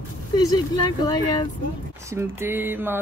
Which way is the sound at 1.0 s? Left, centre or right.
Centre.